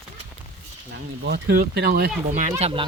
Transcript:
หลังนี่บ่ถึกพี่น้องเอ้ยบ่มานช้ำหลัง